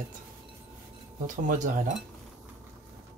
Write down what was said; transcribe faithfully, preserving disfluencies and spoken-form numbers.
Notre mozzarella.